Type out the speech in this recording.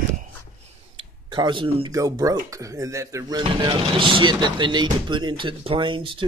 Causing them to go broke, and that they're running out of the shit that they need to put into the planes to